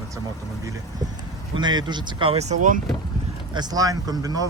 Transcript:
На цьому автомобілі. У неї дуже цікавий салон. S-Line комбінований.